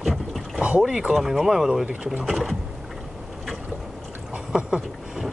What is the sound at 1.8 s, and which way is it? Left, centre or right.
Speech, right.